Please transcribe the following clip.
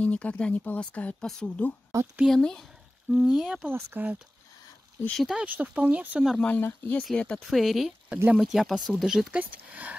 Никогда не полоскают посуду от пены, не полоскают. И считают, что вполне все нормально. Если этот фейри для мытья посуды жидкость.